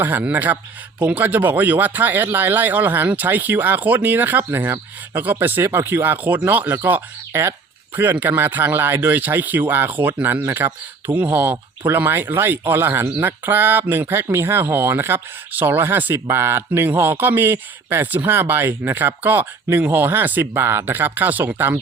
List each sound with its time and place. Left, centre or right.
0.0 s speech: right